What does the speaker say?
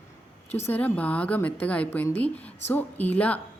చూసారా, బాగా మెత్తగా అయిపోయింది. సో ఇలా.